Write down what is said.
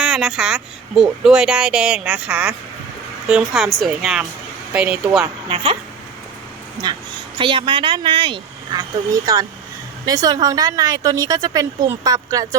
นะคะ บุด้วยด้ายแดงนะคะ เพิ่มความสวยงามไปในตัวนะคะ นะขยับมาด้านในอ่ะตรงนี้ก่อน ในส่วนของด้านในตัวนี้ก็จะเป็นปุ่มปรับกระจ